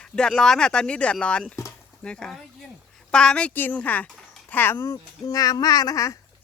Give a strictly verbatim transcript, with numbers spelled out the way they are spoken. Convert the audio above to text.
เดือดร้อนค่ะ ตอนนี้เดือดร้อน นะคะ ปลาไม่กินค่ะ แถมงามมากนะคะ